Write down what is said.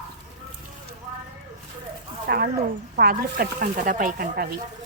తాళ్ళు పాదులకు కట్టుతాం కదా పైకంట అవి.